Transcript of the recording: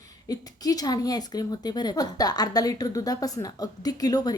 इतकी छान ही आईस्क्रीम होते बरं. फक्त अर्धा लिटर दुधापासून अगदी किलोभर.